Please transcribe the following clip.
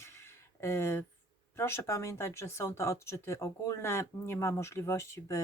Proszę pamiętać, że są to odczyty ogólne, nie ma możliwości, by